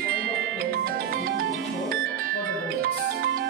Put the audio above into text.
Kind of place that is being matured for the women.